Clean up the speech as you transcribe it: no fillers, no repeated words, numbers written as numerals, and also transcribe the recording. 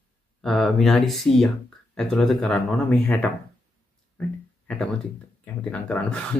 විනාඩි 100ක් ඇතුළත කරන්න ඕන මේ 60ම. Right? 60ම තිත්ත. කැමති නම් කරන්න පුළුවන්.